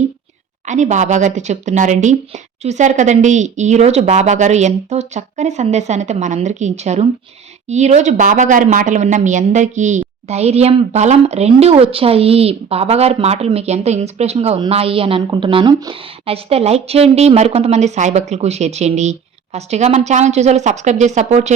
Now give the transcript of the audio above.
అని బాబాగారితో చెప్తున్నారండి. చూశారు కదండి, ఈరోజు బాబాగారు ఎంతో చక్కని సందేశాన్ని అయితే మనందరికీ ఇచ్చారు. ఈరోజు బాబాగారి మాటలు విన్న మీ అందరికీ ధైర్యం, బలం రెండూ వచ్చాయి. బాబాగారి మాటలు మీకు ఎంతో ఇన్స్పిరేషన్గా ఉన్నాయి అని అనుకుంటున్నాను. నచ్చితే లైక్ చేయండి, మరికొంతమంది సాయి భక్తులకు షేర్ చేయండి. ఫస్ట్గా మన ఛానల్ చూసే వాళ్ళు సబ్స్క్రైబ్ చేసి సపోర్ట్ చేయండి.